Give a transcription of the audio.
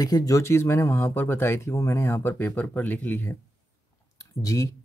देखिए जो चीज़ मैंने वहाँ पर बताई थी वो मैंने यहाँ पर पेपर पर लिख ली है। जी।